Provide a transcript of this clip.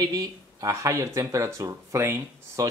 Maybe a higher temperature flame, such